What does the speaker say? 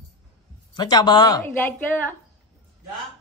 Nó cho bơ. Về chưa? Dạ.